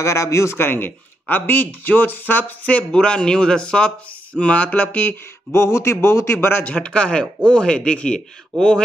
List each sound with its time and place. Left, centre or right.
0.0 s a man's voice: left
0.6 s speech: left
5.5 s a man's voice: left
6.6 s speech: centre